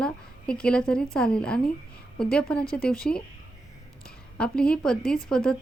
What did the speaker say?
हे केलं तरी चालेल. आणि उद्यापनाच्या दिवशी आपली हीच पद्धत.